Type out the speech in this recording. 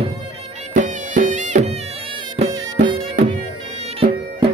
(no speech)